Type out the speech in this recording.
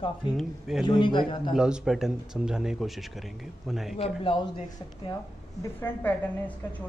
काफ़ी यूनिक आ पहले एक बार जाता है। ब्लाउज पैटर्न समझाने की कोशिश करेंगे, बनाए क्या। ब्लाउज देख सकते हैं आप, डिफरेंट पैटर्न है इसका।